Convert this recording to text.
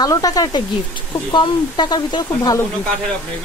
ভালো টাকার একটা গিফট, খুব কম টাকার ভিতরে খুব ভালো গিফট। কাঠের। আপনি।